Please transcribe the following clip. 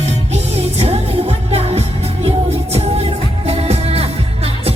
이리저리 왔다 요리저리 왔다.